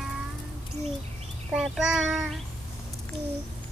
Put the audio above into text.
Papa.